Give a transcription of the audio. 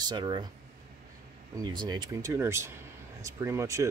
And using Hbean tuners. That's pretty much it.